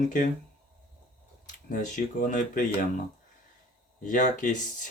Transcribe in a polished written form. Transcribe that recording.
Неочікувано і приємно. Якість.